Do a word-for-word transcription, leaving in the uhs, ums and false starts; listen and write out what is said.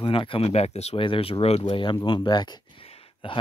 We're not coming back this way. There's a roadway. I'm going back the